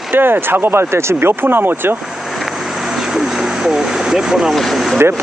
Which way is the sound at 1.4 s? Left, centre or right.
Right.